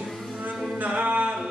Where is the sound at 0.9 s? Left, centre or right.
Right.